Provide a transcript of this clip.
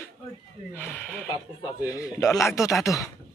डरलाग्दो तातो।